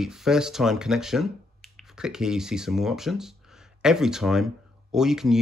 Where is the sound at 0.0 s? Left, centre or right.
Centre.